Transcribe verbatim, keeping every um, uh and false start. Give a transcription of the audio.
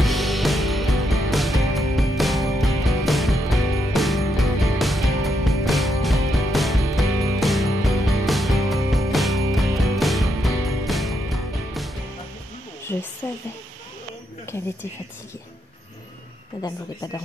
Je savais qu'elle était fatiguée. Madame voulait pas dormir.